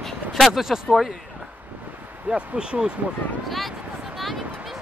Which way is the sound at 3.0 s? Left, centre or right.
Right.